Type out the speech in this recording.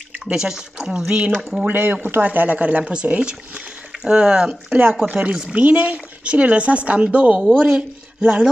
Deci cu vinul, cu uleiul, cu toate alea care le-am pus eu aici. Le acoperiți bine și le lăsați cam 2 ore la loc.